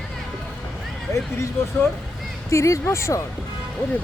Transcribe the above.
এই 30 বছর। 30 বছর? ওরে।